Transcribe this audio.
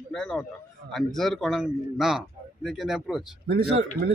गावता. आनी जर कोणाक ना, they can approach. Minister.